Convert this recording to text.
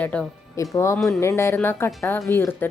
കേട്ടോ. ഇപ്പോൾ മുന്നേ ഉണ്ടായിരുന്ന കട്ട വീർത്തിട്ട്.